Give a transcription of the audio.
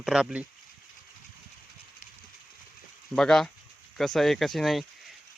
आपली. बघा कसं आहे, कशी नाही.